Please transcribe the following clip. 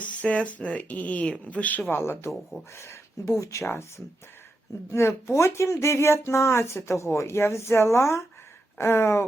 Все і вишивала довго. Був час. Потім 19-го я взяла.